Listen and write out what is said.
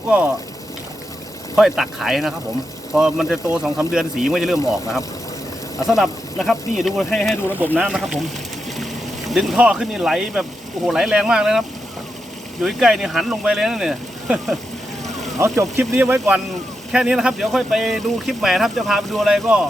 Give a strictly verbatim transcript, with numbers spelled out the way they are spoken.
ก็ ค่อยตักขายนะครับ ผม พอมันจะโตสองสามเดือนสีมันก็จะเริ่มออกนะครับ อ่ะสำหรับนะครับนี่ดูให้ให้ดูระบบน้ำนะครับ ผม ดึงท่อขึ้นนี่ไหลแบบโอ้โหไหลแรงมากเลยครับ อยู่ใกล้ๆนี่หันลงไปเลยนะเนี่ย เอาจบคลิปนี้ไว้ก่อนแค่นี้นะครับ เดี๋ยวค่อยไปดูคลิปใหม่นะครับ จะพาไปดูอะไรก็